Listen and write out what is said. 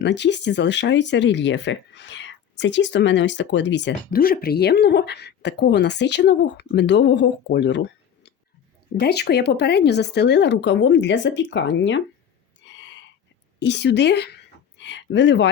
На тісті залишаються рельєфи. Це тісто в мене ось такого, дивіться, дуже приємного, такого насиченого медового кольору. Дечко я попередньо застелила рукавом для запікання. І сюди виливаю.